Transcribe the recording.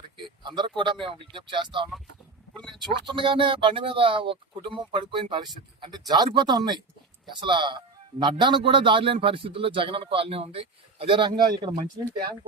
అందరూ కూడా మేము విజ్ఞప్తి చేస్తా ఉన్నాం. ఇప్పుడు మేము చూస్తుండగానే బండి మీద ఒక కుటుంబం పడిపోయిన పరిస్థితి, అంటే జారిపోతా ఉన్నాయి. అసలు నడ్డానికి కూడా దారి లేని పరిస్థితుల్లో జగనన్న కాలనీ ఉంది. అదే రకంగా ఇక్కడ మంచినీళ్ళ ట్యాంక్.